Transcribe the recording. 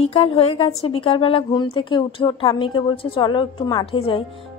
বিকাল হয়ে গেছে, বিকালবেলা ঘুম থেকে উঠে ওর ঠাম্মিকে বলছে চলো একটু মাঠে যাই।